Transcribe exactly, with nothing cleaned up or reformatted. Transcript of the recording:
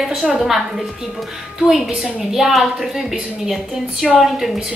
Le faceva domande del tipo: tu hai bisogno di altro, tu hai bisogno di attenzioni, tu hai bisogno